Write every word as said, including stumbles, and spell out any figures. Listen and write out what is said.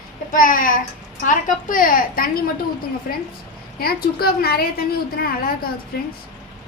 இப்போ அரை கப்பு தண்ணி மட்டும் ஊற்றுங்க ஃப்ரெண்ட்ஸ். ஏன்னா சுக்காவுக்கு நிறைய தண்ணி ஊற்றினா நல்லா இருக்காது ஃப்ரெண்ட்ஸ்.